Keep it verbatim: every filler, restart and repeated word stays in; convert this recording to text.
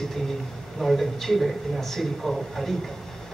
In northern Chile, in a city called Arica.